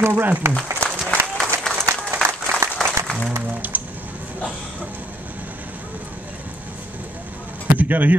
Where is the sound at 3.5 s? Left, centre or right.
Right.